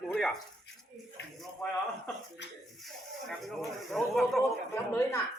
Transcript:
รู้หรือยัง โอ้โห ยังเลยน่ะ